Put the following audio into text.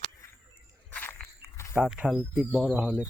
কাঁঠালটি বড় হলে।